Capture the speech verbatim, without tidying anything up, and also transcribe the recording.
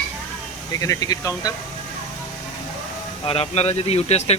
এখানে ticket counter. আর আপনারা যদি ইউটিএস থেকে।